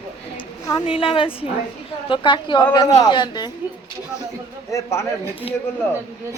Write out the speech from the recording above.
কানি না বেশি তো কাকি অজ্ঞান হয়ে গেলে। এ পানের ভেটি করলো।